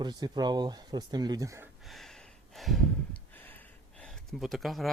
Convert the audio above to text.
Про ці правила простим людям. Бо така гра.